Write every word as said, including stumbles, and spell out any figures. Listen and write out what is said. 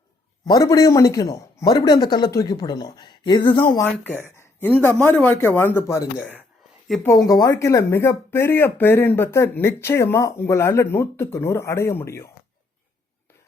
மறுபடியும் மன்னிக்கணும், மறுபடியும் அந்த கல்லை தூக்கி போடணும். இதுதான் வாழ்க்கை. இந்த மாதிரி வாழ்க்கையை வாழ்ந்து பாருங்க. இப்போ உங்க வாழ்க்கையில மிகப்பெரிய பேரின்பத்தை நிச்சயமா உங்களால நூத்துக்கு நூறு அடைய முடியும்.